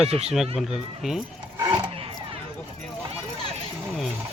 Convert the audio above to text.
Chips make பண்ணுறது. ம்.